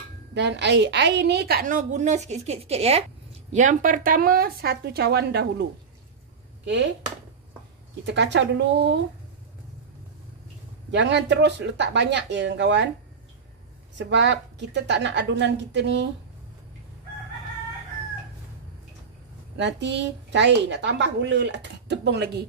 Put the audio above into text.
Dan air. Air ni Kak Noh guna sikit-sikit ya. Yang pertama, satu cawan dahulu. Okey. Kita kacau dulu. Jangan terus letak banyak ya kawan-kawan. Sebab kita tak nak adunan kita ni nanti cair, nak tambah gula tepung lagi.